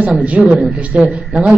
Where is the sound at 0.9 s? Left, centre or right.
Centre.